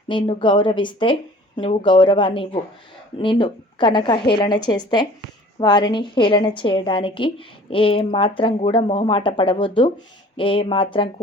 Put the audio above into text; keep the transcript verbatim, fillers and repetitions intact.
నిన్ను గౌరవిస్తే నువ్వు గౌరవాన్ని ఇవ్వు. నిన్ను కనుక హేళన చేస్తే వారిని హేళన చేయడానికి ఏ మాత్రం కూడా మొహమాట పడవద్దు. ఏ మాత్రం.